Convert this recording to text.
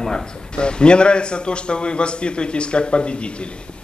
Мне нравится то, что вы воспитываетесь как победители.